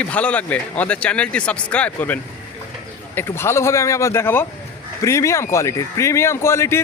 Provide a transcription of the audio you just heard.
ভালো লাগলে আমাদের চ্যানেলটি সাবস্ক্রাইব করবেন। একটু ভালোভাবে আমি আবার দেখাবো প্রিমিয়াম কোয়ালিটির।